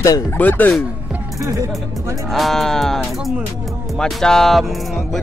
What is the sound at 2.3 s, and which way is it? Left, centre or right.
Speech, centre.